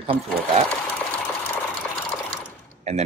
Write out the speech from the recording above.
Comfortable with that. And then